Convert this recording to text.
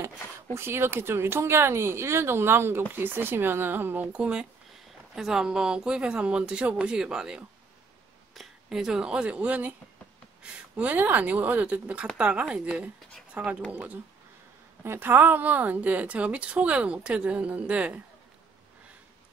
혹시 이렇게 좀 유통기한이 1년 정도 남은 게 혹시 있으시면은 한번 구매해서 한번 구입해서 한번 드셔보시길 바래요. 예, 저는 어제 우연히는 아니고 어제 어쨌든 갔다가 이제 사가지고 온 거죠. 예, 다음은 이제 제가 미처 소개를 못 해드렸는데.